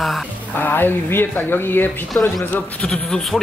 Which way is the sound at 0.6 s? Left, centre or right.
Left.